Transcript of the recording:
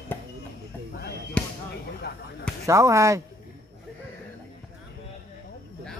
6-2.